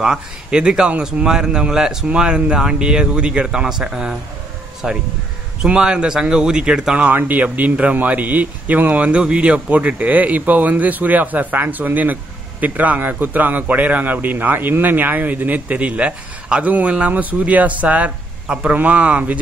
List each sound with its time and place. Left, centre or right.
0.0 s speech: centre
7.1 s speech: right